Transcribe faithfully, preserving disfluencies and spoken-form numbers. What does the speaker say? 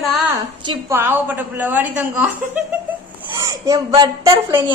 C பாவப்பட்ட புள்ள, வாடி தங்கம், என் பட்டர்ஃப்ளை. நீ.